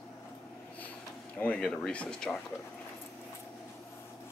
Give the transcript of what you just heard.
I'm going to get a Reese's chocolate.